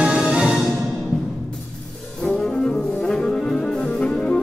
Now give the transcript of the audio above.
(no speech)